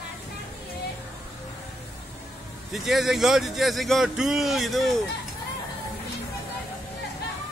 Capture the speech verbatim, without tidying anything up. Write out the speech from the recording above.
Cici senggol, cici senggol dul gitu.